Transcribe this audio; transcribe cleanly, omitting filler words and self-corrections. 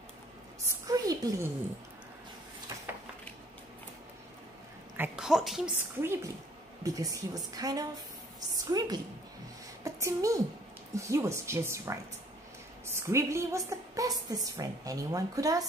Scribbly. I called him Scribbly because he was kind of scribbly. But to me, he was just right. Scribbly was the bestest friend anyone could ask.